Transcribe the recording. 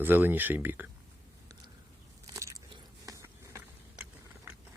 Зеленіший бік.